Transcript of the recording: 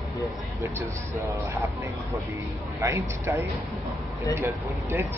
Yes. Which is happening for the ninth time in Calcutta, 10th.